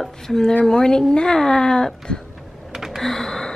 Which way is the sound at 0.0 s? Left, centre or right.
Centre.